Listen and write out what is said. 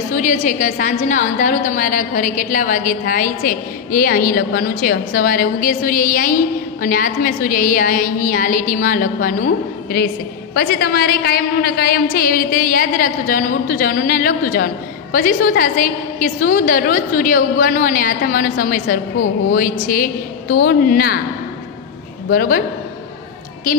સૂર્ય છે કે સાંજના અંધારું તમારા ઘરે કેટલા વાગે થાય છે એ અહીં લખવાનું છે. સવારે ઉગે સૂર્ય એ અહીં અને આથમે સૂર્ય એ અહીં આ લીટીમાં લખવાનું રહેશે. પછી તમારે કાયમનું ને કાયમ છે એવી રીતે યાદ રાખતું જવાનું, ઉઠતું જવાનું ને લખતું જવાનું. પછી શું થશે કે શું દરરોજ સૂર્ય ઉગવાનો અને આથમવાનો સમય સરખો હોય છે? તો ના, બરોબર? કેમ?